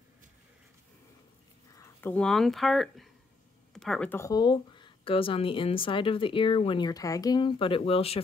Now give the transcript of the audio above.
The long part, the part with the hole, goes on the inside of the ear when you're tagging, but it will shift.